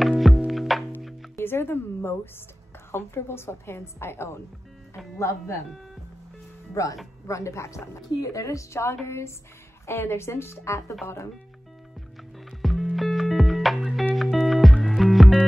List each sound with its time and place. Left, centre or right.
0.0 s music: centre
1.4 s a woman's voice: left
6.7 s a woman's voice: left
8.2 s a woman's voice: left
12.4 s music: centre